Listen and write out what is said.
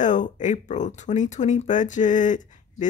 April 2020 budget. It